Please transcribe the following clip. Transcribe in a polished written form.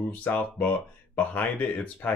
Move south, but behind it, it's